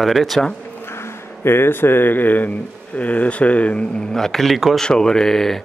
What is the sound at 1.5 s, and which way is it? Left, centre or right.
Speech, left.